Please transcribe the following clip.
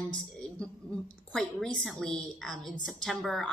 quite recently, in September,